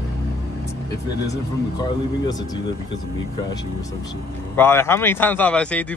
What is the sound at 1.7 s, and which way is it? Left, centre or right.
Speech, centre.